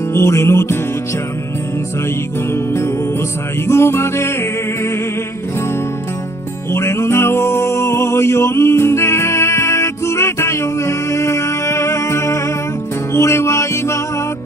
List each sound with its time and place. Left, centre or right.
0.1 s music: left
3.6 s music: left
6.7 s music: left